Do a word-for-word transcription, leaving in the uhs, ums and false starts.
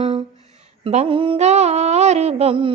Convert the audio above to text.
బంగారు బొమ్మ.